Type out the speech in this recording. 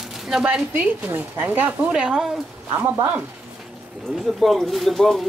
Nobody feeds me. I ain't got food at home. I'm a bum. He's a bum. He's a bum.